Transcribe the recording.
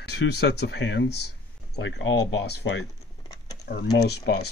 Two sets of hands, like all boss fight, or most boss